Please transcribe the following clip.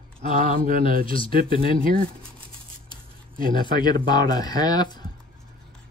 I'm gonna just dip it in here. And if I get about a half